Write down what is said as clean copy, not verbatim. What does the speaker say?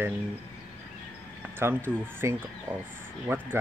Then come to think of what